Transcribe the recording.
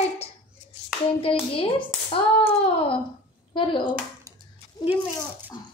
Twinkle gives. Oh, where you go? Give me.